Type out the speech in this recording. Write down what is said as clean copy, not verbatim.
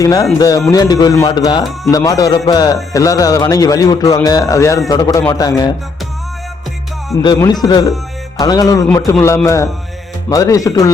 இந்த முனியாண்டி கோயில் மாடு தான். இந்த மாடு வர்றப்ப எல்லாரும் அதை வணங்கி வழி விட்டுருவாங்க. அதை யாரும் தொடக்கூட மாட்டாங்க. இந்த முனீஸ்வரர் அலங்காநல்லூருக்கு மட்டும் இல்லாமல் மதுரையை சுற்றியுள்ள